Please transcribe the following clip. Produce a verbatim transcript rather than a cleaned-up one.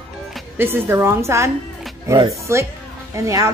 This is the wrong side. And Right. It's slick, and the outside.